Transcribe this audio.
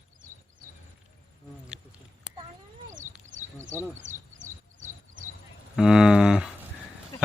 हाँ।